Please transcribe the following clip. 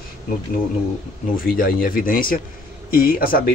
No vídeo aí em evidência. E as abelhas.